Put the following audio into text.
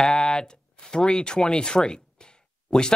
at 323. We